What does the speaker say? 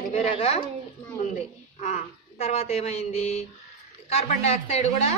వేరేగా ఉంది. తర్వాత ఏమైంది? కార్బన్ డైఆక్సైడ్ కూడా.